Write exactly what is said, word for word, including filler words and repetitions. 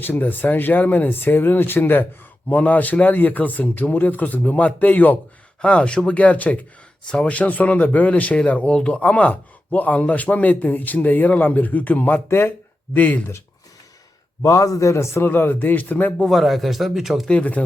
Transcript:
İçinde Saint Germain'in Sevrin içinde monarşiler yıkılsın, cumhuriyet kurulsun bir madde yok. Ha şu bu gerçek. Savaşın sonunda böyle şeyler oldu ama bu anlaşma metninin içinde yer alan bir hüküm madde değildir. Bazı devlet sınırları değiştirme bu var arkadaşlar. Birçok devletin